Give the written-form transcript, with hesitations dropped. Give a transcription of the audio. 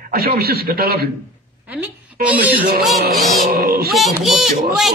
Acu mačči sbiṭar avenue. Amek? Wagi.